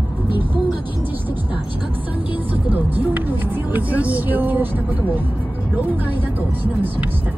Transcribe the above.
日本が堅持してきた非核三原則の議論の必要性に言及したことを論外だと非難しました。